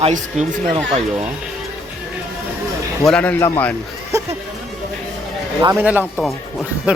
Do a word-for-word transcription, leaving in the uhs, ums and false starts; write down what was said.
Ice cubes, meron kayo? Wala nang laman. Amin na lang to.